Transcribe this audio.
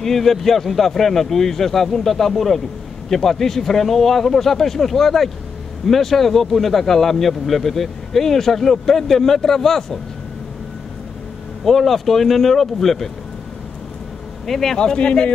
Ή δεν πιάσουν τα φρένα του ή ζεσταθούν τα ταμπούρα του και πατήσει φρένο, ο άνθρωπος θα πέσει μες στο γατάκι. Μέσα εδώ που είναι τα καλάμια που βλέπετε, είναι, σας λέω, 5 μέτρα βάθος. Όλο αυτό είναι νερό που βλέπετε. Βέβαια, αυτό Αυτή είναι.